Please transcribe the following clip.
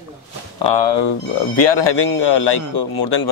We are having like more than.